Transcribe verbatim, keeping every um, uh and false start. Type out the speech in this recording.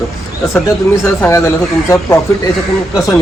तर सध्या तुम्ही सर सांगायचं झालं तर तुमचा प्रॉफिट याच्यातून कसं?